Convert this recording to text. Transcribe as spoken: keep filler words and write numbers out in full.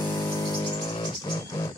(no speech)